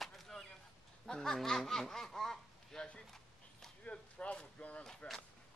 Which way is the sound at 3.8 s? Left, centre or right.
Left.